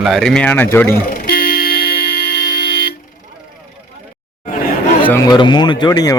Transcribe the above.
அருமையான ஜோடிங்க. ஸோ அங்கே ஒரு 3 ஜோடிங்க.